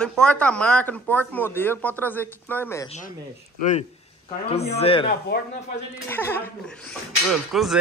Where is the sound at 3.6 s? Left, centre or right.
Left.